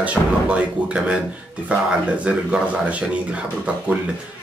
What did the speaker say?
عشان ال like، وكمان تفعل زر الجرس علشان يجي لحضرتك كل.